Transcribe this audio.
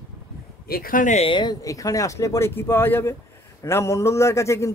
এখানে আসলে পরে কি পাওয়া যাবে না, মণ্ডলদার কাছে কিন্তু।